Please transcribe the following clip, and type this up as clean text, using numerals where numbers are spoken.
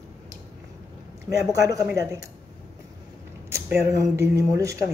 May avocado kami dati. Pero nung dinimolish kami,